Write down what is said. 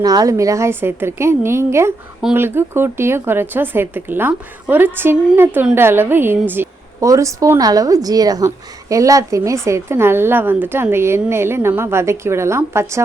4 மிளகாய் சேர்த்துருக்கேன். நீங்கள் உங்களுக்கு கூட்டியோ குறைச்சோ சேர்த்துக்கலாம். ஒரு சின்ன துண்டு அளவு இஞ்சி, ஒரு ஸ்பூன் அளவு ஜீரகம் எல்லாத்தையுமே சேர்த்து நல்லா வந்துட்டு அந்த எண்ணெயில் நம்ம வதக்கி விடலாம். பச்சை.